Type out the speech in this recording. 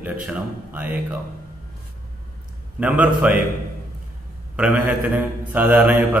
ലക്ഷണം ആയേക്കാം. നമ്പർ 5, പ്രമേഹത്തിന് സാധാരണയായി